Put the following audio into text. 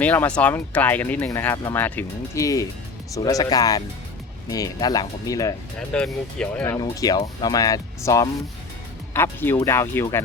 นี้เรามาซ้อมไกลกันนิดนึงนะครับ เรามาถึงที่ศูนย์ราชการ นี่ด้านหลังผมนี่เลย เนินงูเขียว เนินงูเขียว เรามาซ้อม uphill downhill กัน